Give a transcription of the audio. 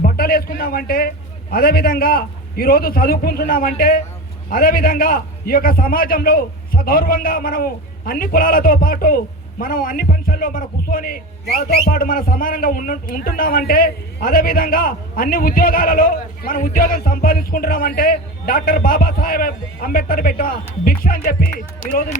బట్టలు వేసుకున్నామంటే, అదేవిధంగా ఈరోజు చదువుకుంటున్నామంటే, అదేవిధంగా ఈ యొక్క సమాజంలో సగౌరవంగా మనము అన్ని కులాలతో పాటు మనం అన్ని ఫంక్షన్లో మనం కూర్చొని వాళ్ళతో పాటు మనం సమానంగా ఉంటున్నామంటే, అదేవిధంగా అన్ని ఉద్యోగాలలో మనం ఉద్యోగం సంపాదించుకుంటున్నామంటే డాక్టర్ బాబాసాహెబ్ అంబేద్కర్ పెట్టిన భిక్ష అని చెప్పి ఈరోజు.